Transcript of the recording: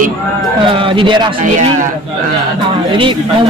Di daerah sendiri. Jadi mau.